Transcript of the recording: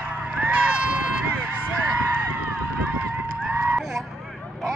That's going to be a sack. 4.